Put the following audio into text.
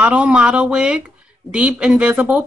Model Wig Deep Invisible